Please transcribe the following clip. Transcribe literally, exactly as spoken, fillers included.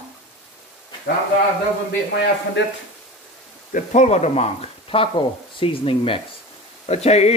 Dan daar doen we een beetje meer van dit, dit Pulver maken. Taco seasoning mix. Dat je.